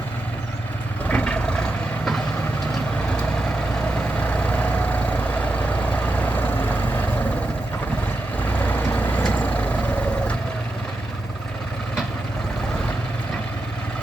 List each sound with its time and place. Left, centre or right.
1.0 s vehicle: centre
3.9 s vehicle: centre
8.5 s vehicle: left